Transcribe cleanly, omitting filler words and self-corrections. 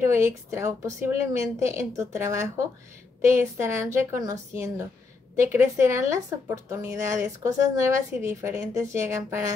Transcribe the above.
Extra o posiblemente en tu trabajo te estarán reconociendo. Te crecerán las oportunidades, cosas nuevas y diferentes llegan para